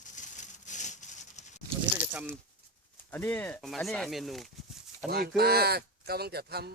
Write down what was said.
วันนี้เราจะทำ อันนี้ ประมาณ อันนี้ 3เมนู อันนี้คือ กำลังจะทำ